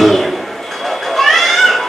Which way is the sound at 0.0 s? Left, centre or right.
Centre.